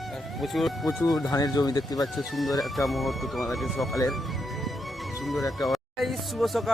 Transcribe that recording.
প্রচুর প্রচুর ধানের জমি দেখতে পাচ্ছ। সুন্দর একটা মুহূর্ত তোমার কাছে সকালের সুন্দর একটা শুভ সকাল।